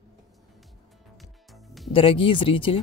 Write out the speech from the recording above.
Дорогие зрители,